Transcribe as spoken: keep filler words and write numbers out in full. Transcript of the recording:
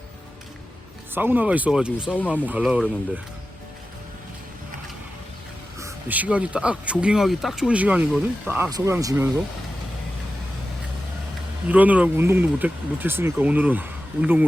사우나가 있어가지고 사우나 한번 가려고 그랬는데 시간이 딱 조깅하기 딱 좋은 시간이거든. 딱 석양 지면서 일하느라고 운동도 못했, 못했으니까 오늘은 운동을.